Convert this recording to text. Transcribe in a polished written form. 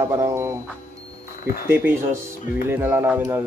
Pa ng 50 pesos, bibili na lang namin ng